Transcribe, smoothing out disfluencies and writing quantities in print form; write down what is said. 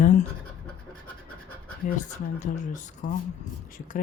Jest cmentarzysko. Się